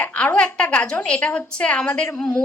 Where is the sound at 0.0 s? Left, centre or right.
Centre.